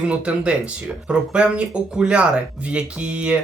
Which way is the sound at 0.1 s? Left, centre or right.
Right.